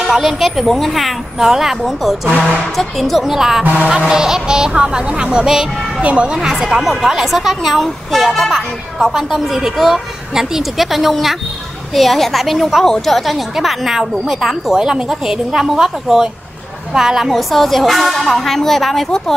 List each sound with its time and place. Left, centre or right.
0.0 s a woman's voice: centre
6.0 s speech: right
6.3 s a woman's voice: centre
17.3 s a woman's voice: centre